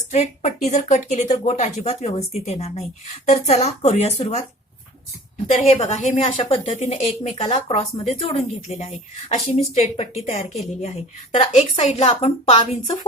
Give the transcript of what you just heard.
Straight पट्टी जर cut केली तर गोट अजिबात व्यवस्थित येणार नाही. तर चला करूया सुरुवात. तर हे बघा, हे मी अशा पद्धतीने एकमेकाला क्रॉसमध्ये जोडून घेतलेले आहे. अशी मी स्ट्रेट पट्टी तयार केलेली आहे. तर एक साईडला आपण 0.25 इंच.